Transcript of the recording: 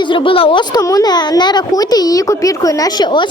Зробила ос, тому не рахуйте її копіркою. Наші ос.